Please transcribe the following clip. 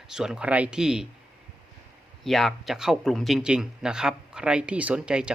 ส่วนใครที่ อยากจะเข้ากลุ่มจริง ๆ นะครับ ใครที่สนใจจะ